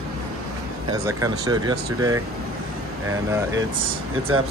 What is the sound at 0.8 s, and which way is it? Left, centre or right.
Speech, centre.